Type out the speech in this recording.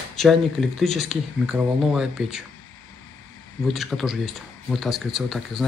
Чайник электрический, микроволновая печь. Вытяжка тоже есть. Вытаскивается вот так.